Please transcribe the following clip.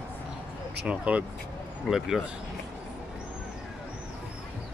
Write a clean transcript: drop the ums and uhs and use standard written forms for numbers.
Čanakkale lep grad.